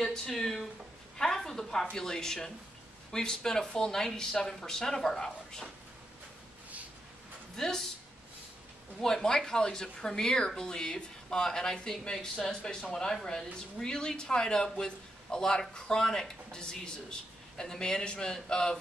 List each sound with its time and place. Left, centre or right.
0.0 s speech: centre
1.1 s a sound: centre
2.0 s speech: centre
7.5 s speech: centre
9.0 s speech: centre